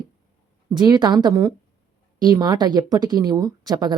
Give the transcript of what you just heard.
జీవితాంతము ఈ మాట ఎప్పటికీ నీవు చెప్పగల.